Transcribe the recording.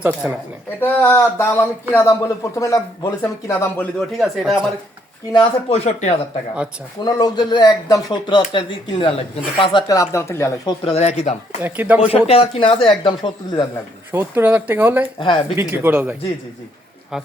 চাচ্ছেন আপনি? এটা দাম আমি কিনা দাম বলে প্রথমে না বলেছি, আমি কিনা দাম বলে দেবো, ঠিক আছে? এটা আমার কিনা আছে 65,000 টাকা। আচ্ছা। কোনো লোক যদি একদম 70,000 টাকা দিয়ে কিনে লাগবে, কিন্তু 5,000 টাকা লাভ দাম থেকে লাগবে, 70,000 একই দাম। একই দাম। 65,000 কিনা আছে, একদম 70 দিলে লাগবে। 70,000 টাকা হলে হ্যাঁ, বিক্রি করা যায়। জি জি জি।